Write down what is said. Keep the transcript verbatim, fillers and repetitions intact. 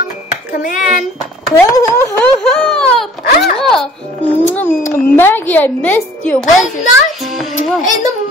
Come in. Ah. Maggie, I missed you. What I'm not in the